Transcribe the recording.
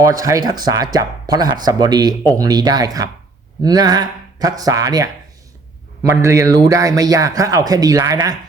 ใช้ทักษะจับพระรหัสบดีองค์นี้ได้ครับนะฮะทักษะเนี่ย มันเรียนรู้ได้ไม่ยากถ้าเอาแค่ดีร้ายนะ